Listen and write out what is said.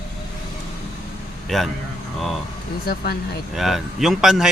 Ayan. Oh. Yung sa fan height. Ayan. Yung fan height.